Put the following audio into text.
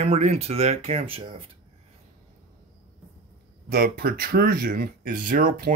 Hammered into that camshaft. The protrusion is 0.